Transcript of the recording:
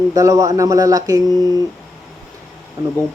Dalawa na malalaking ano bang